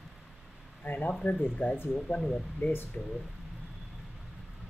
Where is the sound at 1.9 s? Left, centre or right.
Left.